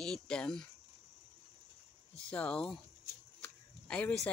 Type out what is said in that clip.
Eat them. So I recycle.